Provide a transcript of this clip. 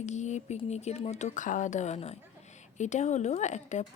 গিয়ে পিকনিকের মতো খাওয়া দাওয়া নয়, এটা হলো একটা।